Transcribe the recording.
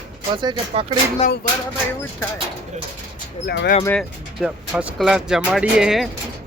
પછી કે પકડી જ ના ઊભા રહેતા, એવું જ થાય. એટલે હવે અમે ફર્સ્ટ ક્લાસ જમાડીએ હે.